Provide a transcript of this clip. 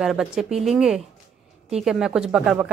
बच्चे पी लेंगे, ठीक है। मैं कुछ बकर बकर।